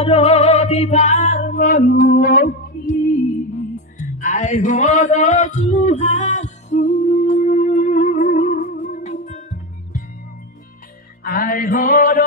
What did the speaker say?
Do di parngoluonki, ai Ho do Tuhanku. Ai Ho do.